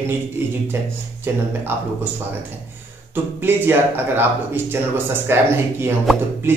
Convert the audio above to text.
News Egypt channel में आप लोगों को स्वागत है। तो प्लीज़ यार, अगर आप लोग इस चैनल को सब्सक्राइब नहीं किए होंगे तो प्लीज़।